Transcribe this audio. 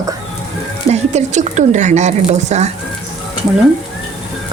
नाहीतर चिकटून राहणार डोसा, म्हणून.